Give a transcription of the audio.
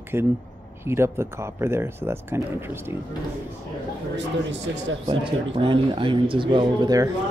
Can heat up the copper there, so that's kind of interesting. There's 36 Bunch of branding irons as well over there.